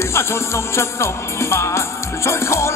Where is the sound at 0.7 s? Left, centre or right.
Left.